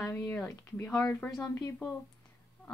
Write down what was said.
Time of year, like, it can be hard for some people.